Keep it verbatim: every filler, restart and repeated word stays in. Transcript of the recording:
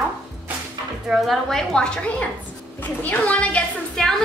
You throw that away, wash your hands. Because you don't want to get some salmon.